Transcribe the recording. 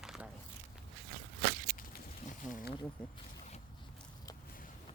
ไป โอ้โห ดูสิ